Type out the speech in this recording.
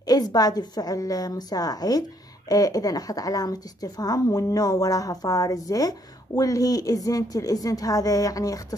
Is بادي بفعل مساعد، إذا أحط علامة استفهام، وال no وراها فارزة، وال he isn't، ال isn't هذا يعني.